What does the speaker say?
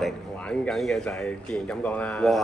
玩緊嘅就係變形金剛啦。哇！